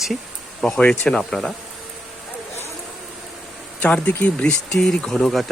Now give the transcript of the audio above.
বা হয়েছেন আপনারা। চারদিকে বৃষ্টির ঘনঘটা।